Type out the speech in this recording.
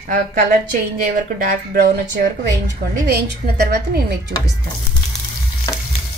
Colour change అయ్యే వరకు, dark brown వచ్చే వరకు వేయించుకోండి. వేయించుకున్న తర్వాత నేను మీకు చూపిస్తాను.